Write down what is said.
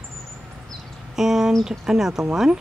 And another one.